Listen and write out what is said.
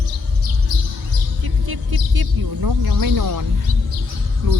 จิบจิบจิบจิบอยู่นกยังไม่นอน ดู